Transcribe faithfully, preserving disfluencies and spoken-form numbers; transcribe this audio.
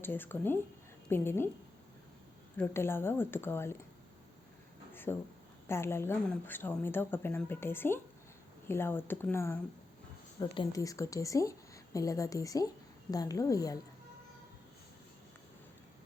చేసుకొని పిండిని రొట్టెలాగా ఒత్తుకోవాలి. సో ప్యారలల్గా మనం స్టవ్ మీద ఒక పెనం పెట్టేసి ఇలా ఒత్తుకున్న రొట్టెని తీసుకొచ్చేసి మెల్లగా తీసి దాంట్లో వేయాలి.